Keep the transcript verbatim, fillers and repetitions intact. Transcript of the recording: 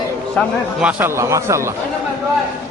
মাশাল্লাহ মাশাল্লাহ।